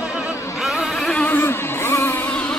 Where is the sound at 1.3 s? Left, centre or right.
Left.